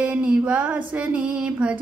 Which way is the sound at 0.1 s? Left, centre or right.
Centre.